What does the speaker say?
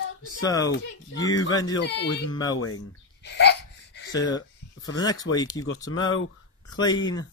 So, you've ended up with mowing. So, for the next week, you've got to mow, clean.